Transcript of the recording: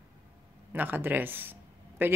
Nakadress. Pwede.